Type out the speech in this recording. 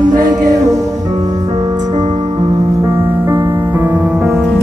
Med gråt.